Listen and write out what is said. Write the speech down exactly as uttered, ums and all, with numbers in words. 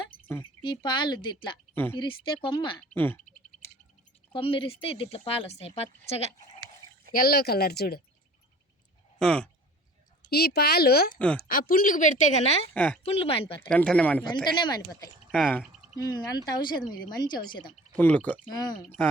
ఉమ్. ఈ పాలు ఇట్లా ఉమ్. ఇరిస్తే కొమ్మ ఉమ్. కొమ్మ ఇరిస్తే ఇది ఇట్లా పాలు వస్తాయి పచ్చగా, ఎల్లో కలర్ చూడు. ఆ, ఈ పాలు ఆ. ఆ పుండ్లకు పెడితే గన ఆ. పుండ్లు మానిపోతాయి. వెంటనే మానిపోతాయి. వెంటనే మానిపోతాయి. ఆ, ఉమ్, అంత ఔషధం ఇది, మంచి ఔషధం. పుండ్లకు. ఉమ్.